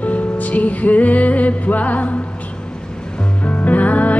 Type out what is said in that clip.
Cichy płacz. Na